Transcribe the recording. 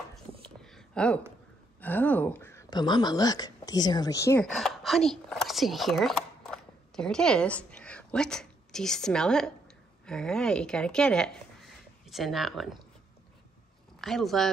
Oh, but Mama, look, these are over here. Honey, what's in here? There it is. What? Do you smell it? All right, you gotta get it. It's in that one. I love